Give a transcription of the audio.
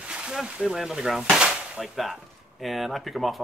Yeah, they land on the ground like that. And I pick them off.